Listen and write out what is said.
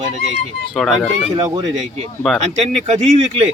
बैल द्यायचे. 16,000. 85 ला गोरे द्यायचे. आणि त्यांनी कधीही विकले.